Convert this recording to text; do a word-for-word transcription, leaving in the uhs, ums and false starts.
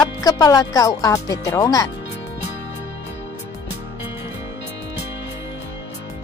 Kepala K U A Peterongan.